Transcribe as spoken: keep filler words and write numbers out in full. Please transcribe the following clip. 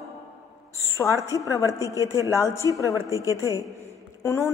स्वार्थी प्रवृत्ति के थे, लालची प्रवृत्ति के थे। उन्होंने।